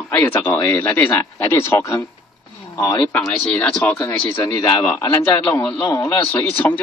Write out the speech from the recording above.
啊，有15个，内底啥？内底粗坑。哦，你放的时阵啊，粗坑的时阵，你知无？啊，咱这拢那水一冲就。